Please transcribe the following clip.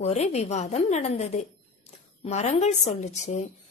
ஒரு விவாதம் நடந்தது. மரங்கள் சொல்லுச்சு.